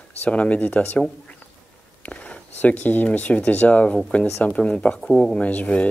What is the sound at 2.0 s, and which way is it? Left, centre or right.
Speech, left.